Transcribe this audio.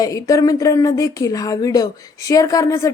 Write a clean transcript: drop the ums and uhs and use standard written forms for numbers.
इतर मित्रांना देखील हा व्हिडिओ शेअर करण्यासाठी.